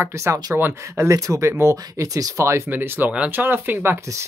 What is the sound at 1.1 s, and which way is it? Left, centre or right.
Speech, right.